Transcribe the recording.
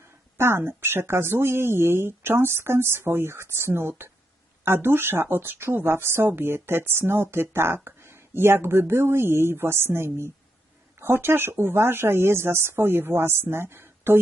Pan przekazuje jej cząstkę swoich cnót, a dusza odczuwa w sobie te cnoty tak, jakby były jej własnymi. Chociaż uważa je za swoje własne, to